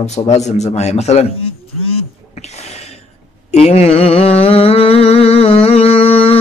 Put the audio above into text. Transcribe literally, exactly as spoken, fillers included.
صبا زمزمہ ہے۔ مثلا۔ إن۔